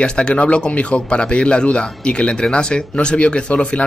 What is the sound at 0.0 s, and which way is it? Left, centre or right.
Speech, left.